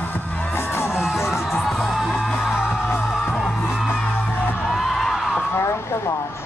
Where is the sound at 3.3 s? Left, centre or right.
Centre.